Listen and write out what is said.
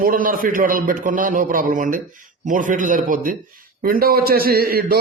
3.5 ఫీట్లు వెడల్పు పెట్టుకున్నా నో ప్రాబ్లం అండి, 3 ఫీట్లు సరిపోద్ది. విండో వచ్చేసి ఈ డోర్.